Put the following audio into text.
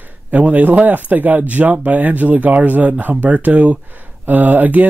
And when they left, they got jumped by Angela Garza and Humberto. Again,